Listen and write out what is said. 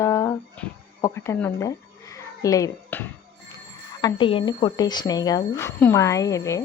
ఒకటన్నా ఉందా? లేదు. అంటే ఇవన్నీ కొట్టేసినాయి కాదు, మాయలే.